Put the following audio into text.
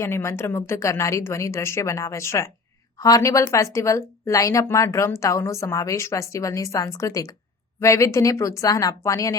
અને મંત્રમુગ્ધ કરનારી ધ્વનિ દ્રશ્ય બનાવે છે. હોર્નબિલ ફેસ્ટિવલ લાઇનઅપમાં ડ્રમ તાઓનો સમાવેશ ફેસ્ટિવલની સાંસ્કૃતિક વૈવિધ્યને પ્રોત્સાહન આપવાની અને